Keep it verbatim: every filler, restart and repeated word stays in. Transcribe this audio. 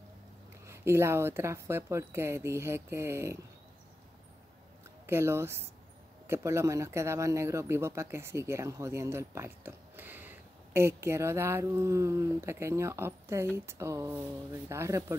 Y la otra fue porque dije que, que los que por lo menos quedaban negros vivos para que siguieran jodiendo el parto. Eh, quiero dar un pequeño update o, ¿verdad?, reporte.